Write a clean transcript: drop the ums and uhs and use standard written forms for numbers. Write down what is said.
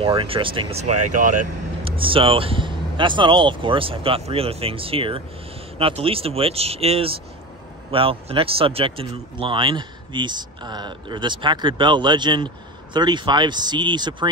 More interesting, that's why I got it. So that's not all, of course. I've got three other things here, not the least of which is, well, the next subject in line, this Packard Bell Legend 35 CD Supreme.